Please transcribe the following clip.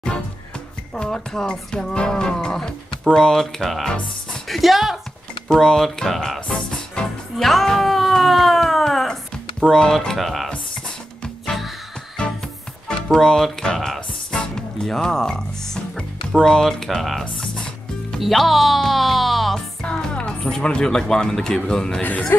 Broadcast, yeah. Broadcast. Yes! Broadcast. Yes! Broadcast. Broadcast. Yes. Broadcast. Yes! Don't you want to do it like while I'm in the cubicle and then you can just...